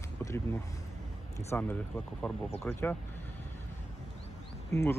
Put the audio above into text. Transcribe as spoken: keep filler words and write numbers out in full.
Потрібно заміри лакофарбового покриття. Можу.